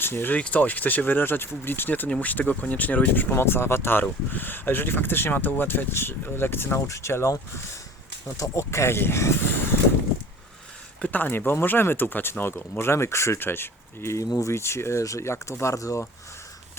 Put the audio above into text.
Jeżeli ktoś chce się wyrażać publicznie, to nie musi tego koniecznie robić przy pomocy awataru. A jeżeli faktycznie ma to ułatwiać lekcje nauczycielom, no to okej. Pytanie, bo możemy tupać nogą, możemy krzyczeć i mówić, że jak to bardzo.